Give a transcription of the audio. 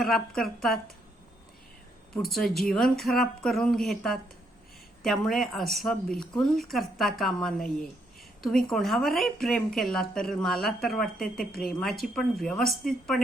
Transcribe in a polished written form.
खराब करतात, पुढचं जीवन खराब करून घेतात. त्यामुळे असं बिलकुल करता कामा नये. तुम्ही कोणावरही प्रेम केला तर मला तर वाटते ते प्रेमाची पण व्यवस्थितपणे.